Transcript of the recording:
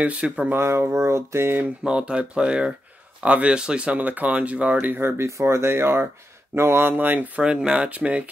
New Super Mario World theme, multiplayer. Obviously, some of the cons you've already heard before. They are no online friend matchmaking.